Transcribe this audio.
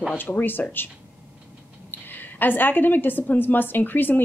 Archaeological research. As academic disciplines must increasingly